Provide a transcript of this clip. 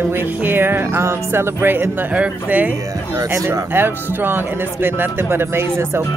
We're here celebrating the Earth Day. Yeah, Earth Strong. And Earth Strong, and it's been nothing but amazing. So.